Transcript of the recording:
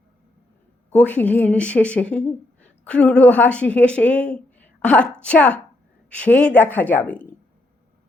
কহিলেন শেষে ক্রূর হাসি হেসে, আচ্ছা সে দেখা যাবে।